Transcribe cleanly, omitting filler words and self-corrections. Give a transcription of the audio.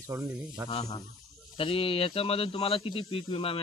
सोडून दिली भात. हा हा तरी याच्यामधून तुम्हाला किती पीक विमा?